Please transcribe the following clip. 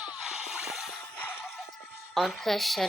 Arkadaşlar.